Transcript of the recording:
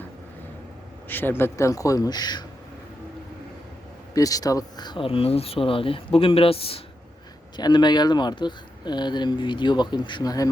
Şerbetten koymuş. Bir çıtalık arının son hali. Bugün biraz kendime geldim artık. Dedim bir video bakayım şuna hemen.